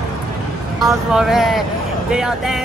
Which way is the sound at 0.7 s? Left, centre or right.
Centre.